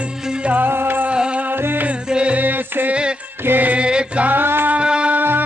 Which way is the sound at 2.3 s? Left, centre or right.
Right.